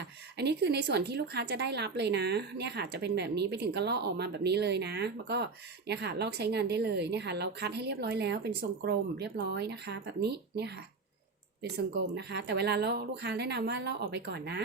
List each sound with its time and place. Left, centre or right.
0.0 s speech: right
12.1 s speech: right